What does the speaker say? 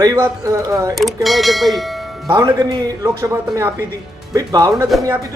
રહી વાત, એવું કહેવાય છે કે ભાઈ, ભાવનગરની લોકસભા તમે આપી હતી. ભાઈ, ભાવનગરની આપી.